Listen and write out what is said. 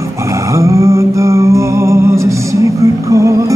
Well, I heard there was a secret chord.